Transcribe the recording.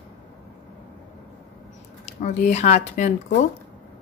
और ये हाथ में उनको।